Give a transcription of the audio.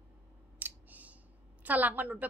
ฉันรักมนุษย์แบบ